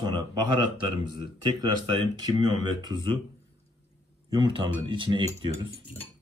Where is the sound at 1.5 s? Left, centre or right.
Centre.